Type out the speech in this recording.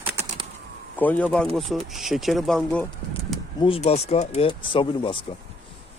Konya bangosu, şekeri bango, muz baska ve sabuni baska.